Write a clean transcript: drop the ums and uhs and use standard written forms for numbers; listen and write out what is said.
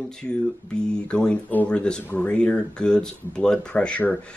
To be going over this Greater Goods blood pressure.